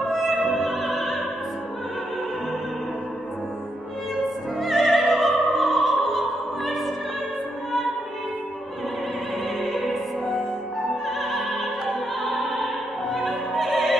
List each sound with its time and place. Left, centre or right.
0.1 s opera: centre
4.6 s opera: centre
9.6 s music: centre
11.1 s music: centre
12.6 s opera: centre